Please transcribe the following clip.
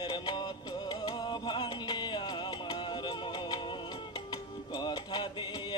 মতো ভাঙলে আমার মন, কথা দিয়ে।